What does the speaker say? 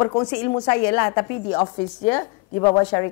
Berkongsi ilmu saya lah, tapi di office dia, di bawah syarikat.